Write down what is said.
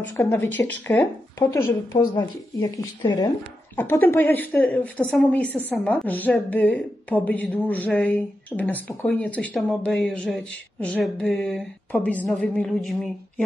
Przykład na wycieczkę, po to, żeby poznać jakiś teren, a potem pojechać w to samo miejsce sama, żeby pobyć dłużej, żeby na spokojnie coś tam obejrzeć, żeby pobyć z nowymi ludźmi. Ja